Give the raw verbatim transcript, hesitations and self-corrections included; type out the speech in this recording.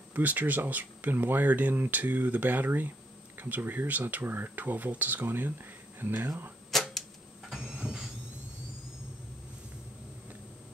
Booster's also been wired into the battery. Comes over here, so that's where our twelve volts is going in. And now